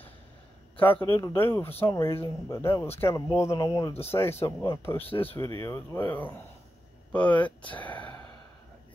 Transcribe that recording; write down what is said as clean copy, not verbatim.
Cock-a-doodle-doo for some reason, but that was kind of more than I wanted to say, so I'm going to post this video as well. But